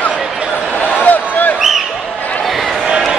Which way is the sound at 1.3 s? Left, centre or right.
Left.